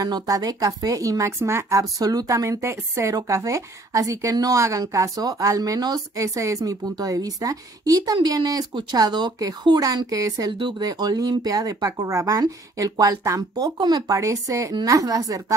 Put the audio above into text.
Nota de café y Maxima absolutamente cero café, así que no hagan caso, al menos ese es mi punto de vista. Y también he escuchado que juran que es el dupe de Olympia de Paco Rabanne, el cual tampoco me parece nada acertado.